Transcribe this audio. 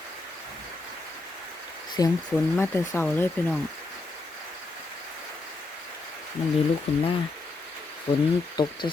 เสียงฝนมาแต่เช้าเลยพี่น้อง มันดีลุกขึ้นมา ฝนตกแต่